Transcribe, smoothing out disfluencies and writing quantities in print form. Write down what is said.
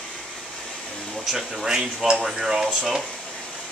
And we'll check the range while we're here also.